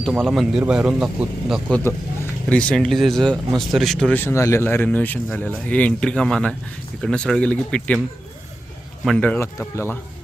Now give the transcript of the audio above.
तुम्हाला मंदिर बाहेरून दाखवतो. रिसेंटली त्याचं मस्त रिस्टोरेशन झालेलं आहे, रिनोव्हेशन झालेलं आहे. हे एंट्री कमान आहे. इकडनं सरळ गेलं की PTM मंडळ लागतं आपल्याला.